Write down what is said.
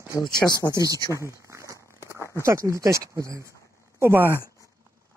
Вот сейчас смотрите, что будет. Вот так люди тачки продают. Оба!